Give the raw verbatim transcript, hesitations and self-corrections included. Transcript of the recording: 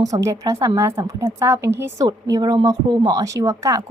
สมเด็จพระสัมมาสัมพุทธเจ้าเป็นที่สุด มีบรมครูหมอชีวกะ